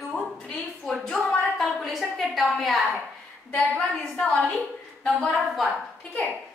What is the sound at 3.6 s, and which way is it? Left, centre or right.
Speech, centre.